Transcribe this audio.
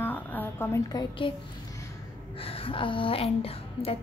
Comment करके। And that's.